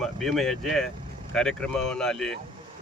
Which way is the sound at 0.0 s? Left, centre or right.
Centre.